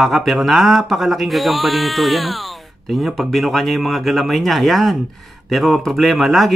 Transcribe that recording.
Pero napakalaking gagamba din ito. Yan, oh. Tingnan nyo, pag binuka niya yung mga galamay niya, ayan. Pero ang problema, lagi